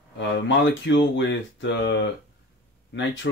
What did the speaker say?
Molecule with the nitro